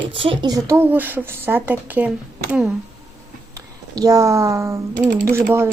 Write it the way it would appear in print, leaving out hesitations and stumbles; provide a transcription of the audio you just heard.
Це із-за того, що все-таки, ну, я, ну, дуже багато.